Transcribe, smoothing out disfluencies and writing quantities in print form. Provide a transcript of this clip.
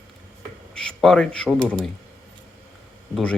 Шпарить, що дурний. Дуже.